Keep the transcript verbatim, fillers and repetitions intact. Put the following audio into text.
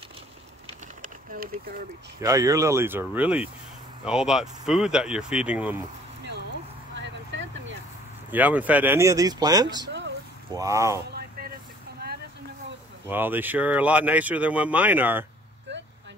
That'll be garbage. Yeah, your lilies are really, all that food that you're feeding them. No, I haven't fed them yet. You haven't fed any of these plants? Not those. Wow. All I fed is the clematis and the rose bush. Well, they sure are a lot nicer than what mine are. Good. I